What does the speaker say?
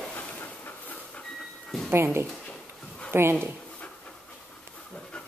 Brandy. Brandy.